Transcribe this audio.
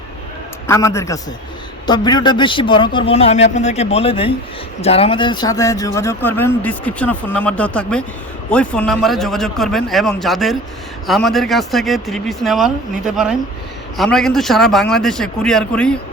আমাদের কাছে। তো ভিডিওটা বেশি বড় করব না, আমি আপনাদেরকে বলে দেই, যারা আমাদের সাথে যোগাযোগ করবেন ডিসক্রিপশনে ফোন নাম্বার দেওয়া থাকবে, ওই ফোন নাম্বারে যোগাযোগ করবেন। এবং যাদের আমাদের কাছ থেকে থ্রি পিস নেওয়ার নিতে পারেন। আমরা কিন্তু সারা বাংলাদেশে কুরিয়ার করি।